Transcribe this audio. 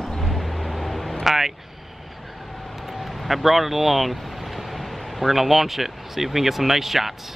All right, I brought it along. We're gonna launch it, see if we can get some nice shots.